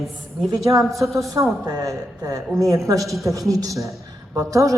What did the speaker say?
Nie wiedziałam, co to są te umiejętności techniczne, bo to, że